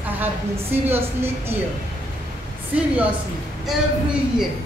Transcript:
I have been seriously ill. Seriously, every year.